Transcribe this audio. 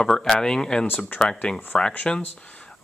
Cover adding and subtracting fractions.